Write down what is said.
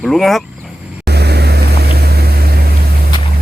มาลุ้นกันครับ